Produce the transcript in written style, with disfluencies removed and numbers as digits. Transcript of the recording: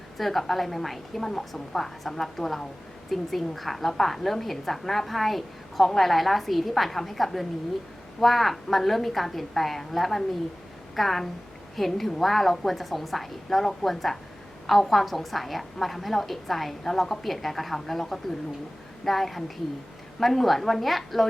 เจอกับอะไรใหม่ ๆ ที่มันเหมาะสมกว่าสำหรับตัวเราจริง ๆ ค่ะ แล้วป่านเริ่มเห็นจากหน้าไพ่ของหลาย ๆ ราศีที่ป่านทำให้กับเดือนนี้ ว่ามันเริ่มมีการเปลี่ยนแปลง และมันมีการเห็นถึงว่าเราควรจะสงสัย แล้วเราควรจะเอาความสงสัยอะมาทำให้เราเอะใจ แล้วเราก็เปลี่ยนการกระทำแล้วเราก็ตื่นรู้ได้ทันที มันเหมือนวันเนี้ยเรา